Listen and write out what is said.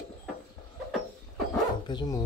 빼주면.